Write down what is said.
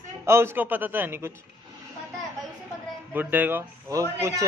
और उसको पता तो है नहीं कुछ। पता है भाई उसे 15। बुड्ढे को वो पूछे।